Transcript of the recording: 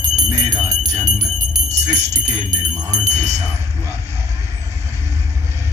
मेरा जन्म सृष्टि के निर्माण के साथ हुआ था।